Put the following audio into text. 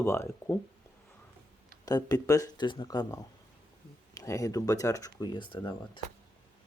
Вподобайку та підписуйтесь на канал. Я йду батярчику їсти давати.